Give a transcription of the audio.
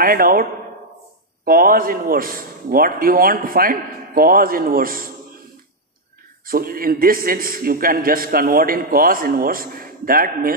Find out cos inverse. What do you want to find? Cos inverse. So in this sense, you can just convert in cos inverse. That means